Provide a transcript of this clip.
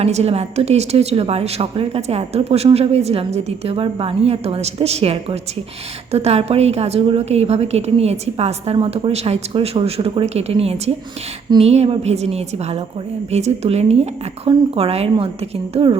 বানিয়েছিলাম, এত টেস্টি হয়েছিল, বাড়ির সকলের কাছে এত প্রশংসা পেয়েছিলাম যে দ্বিতীয়বার বানিয়ে আর তোমাদের সাথে শেয়ার করছি। তো তারপরে এই গাজরগুলোকে এইভাবে কেটে নিয়েছি, পাস্তার মতো করে সাইজ করে সরু সরু করে কেটে নিয়েছি। নিয়ে এবার ভেজে নিয়েছি ভালো করে, ভেজে তুলে নিয়ে এখন কড়াইয়ের মধ্যে কিন্তু।